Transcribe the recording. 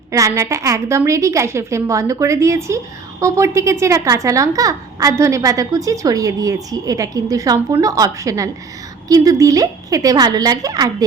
রান্নাটা একদম রেডি। গ্যাসের ফ্লেম বন্ধ করে দিয়েছি। ওপর থেকে চেরা কাঁচা লঙ্কা আর ধনেপাতা কুচি ছড়িয়ে দিয়েছি। এটা কিন্তু সম্পূর্ণ অপশনাল, কিন্তু দিলে খেতে ভালো লাগে আর।